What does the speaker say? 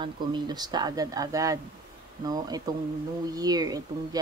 Kumilos ka agad-agad, no? Itong New Year, itong